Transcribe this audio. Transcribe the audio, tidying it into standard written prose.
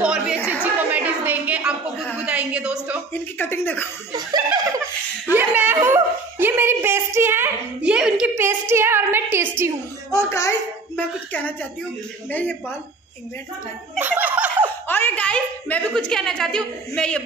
और भी अच्छी अच्छी कॉमेडीज देंगे, आपको गुदगुदाएंगे दोस्तों। इनकी कटिंग देखो। ये मैं हूँ, ये मेरी बेस्टी है, ये उनकी पेस्टी है और मैं टेस्टी हूँ। और गाइस मैं कुछ कहना चाहती हूँ, मैं ये बाल इंग्लैंड से लाई। और ये गाइस मैं भी कुछ कहना चाहती हूँ, मैं ये।